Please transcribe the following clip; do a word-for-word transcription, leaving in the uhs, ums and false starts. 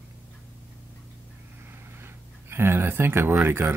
And I think I've already got